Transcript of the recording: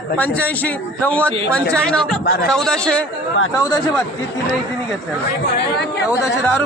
85, 90, 95, 1400, 1400 भात तिने घेतलं. 1410.